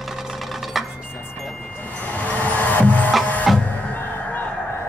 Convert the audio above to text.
Successful.